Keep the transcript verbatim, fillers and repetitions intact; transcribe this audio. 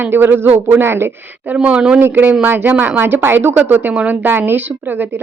मांडीवर झोपून आले. तर म्हणून इकडे माझ्या मा माझे पाय दुखत होते, म्हणून दानिश प्रगतीला.